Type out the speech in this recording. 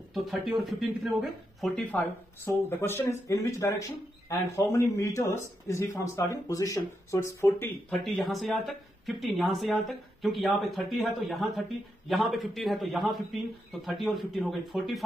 तो 30 और 15 कितने हो गए? 45। So the question is in which direction and how many meters is he from starting position. So it's 40, 30 यहां से यहां तक, 15 यहां से यहां तक, क्योंकि यहां पे 30 है तो यहां 30, यहां पे 15 है तो यहां 15, तो 30 और 15 हो गए 45।